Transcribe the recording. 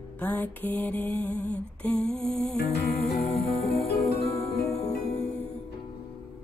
Pa' quererte.